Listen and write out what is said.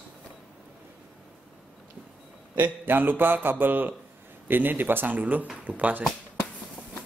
Jangan lupa kabel ini dipasang dulu, lupa saya.